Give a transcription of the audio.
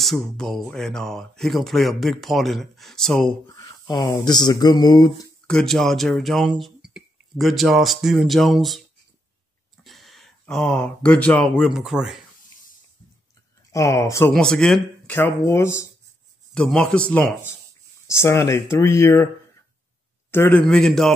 Super Bowl, and he gonna play a big part in it. So this is a good move. Good job, Jerry Jones. Good job, Stephen Jones. Good job, Will McClay. So once again, Cowboys, DeMarcus Lawrence signed a 3-year, $30 million.